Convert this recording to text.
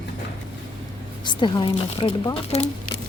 Встигаємо придбати.